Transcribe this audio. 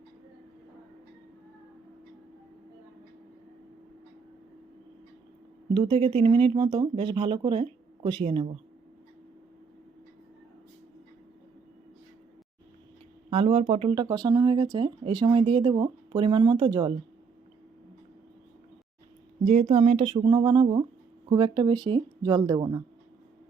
2 থেকে 3 মিনিট মতো বেশ ভালো করে কষিয়ে নেব। আলু আর পটলটা কষানো হয়ে গেছে। এই সময় দিয়ে দেব পরিমাণ মতো জল। যেহেতু আমি এটা শুকনো বানাবো, খুব একটা বেশি জল দেব না।